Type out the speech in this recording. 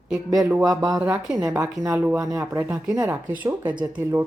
એક બે લુવા બહાર રાખીને બાકીના લુવાને આપણે ઢાંકીને રાખીશું કે જેથી લોટ